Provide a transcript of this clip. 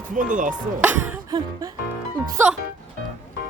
두 번 더 나왔어. 없어.